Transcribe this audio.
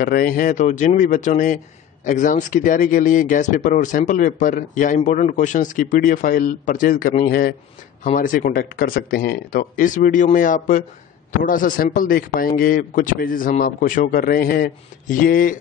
कर रहे हैं। तो जिन भी बच्चों ने एग्ज़ाम्स की तैयारी के लिए गैस पेपर और सैम्पल पेपर या इंपॉर्टेंट क्वेश्चंस की PDF file purchase करनी है, हमारे से कॉन्टैक्ट कर सकते हैं। तो इस वीडियो में आप थोड़ा सा सैंपल देख पाएंगे, कुछ पेजेस हम आपको शो कर रहे हैं। ये।